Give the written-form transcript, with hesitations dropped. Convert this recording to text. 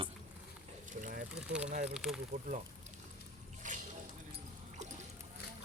இப்போ நான் எப்படி தூக்கணும்னா எப்படி தூக்கு கொட்டலாம்.